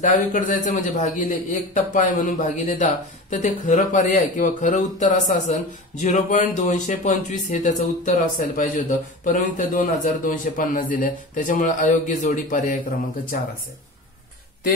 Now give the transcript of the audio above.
डावीकडे जायचं म्हणजे भागिले एक टप्पा आहे म्हणून भागिले 10. तर ते खरं पर्याय किंवा खरं उत्तर असं असेल 0.225 हे त्याचं उत्तर असायला पाहिजे होतं, परंतु इथं 2250 दिले, त्याच्यामुळे अयोग्य जोडी पर्याय क्रमांक 4 असेल.